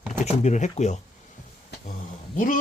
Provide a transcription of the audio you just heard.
이렇게 준비를 했고요. 물은.